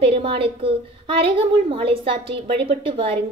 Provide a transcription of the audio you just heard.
பெருமானுக்கு அருகம்புல் மாலை சாற்றி வழிபட்டு வாருங்கள்.